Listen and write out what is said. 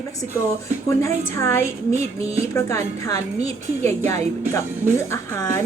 เม็กซิโก คุณให้ใช้มีดนี้เพราะการทานมีดที่ใหญ่ ๆ กับมื้ออาหาร